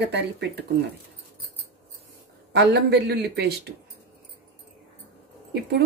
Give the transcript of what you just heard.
తరిగి పెట్టుకున్నది, అల్లం వెల్లుల్లి పేస్టు. ఇప్పుడు.